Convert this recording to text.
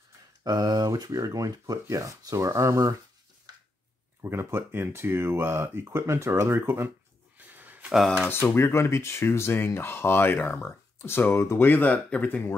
Which we are going to put, yeah, so our armor, we're going to put into equipment or other equipment. So we are going to be choosing hide armor. So the way that everything works.